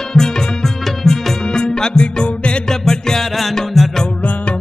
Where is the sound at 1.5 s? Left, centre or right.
Centre.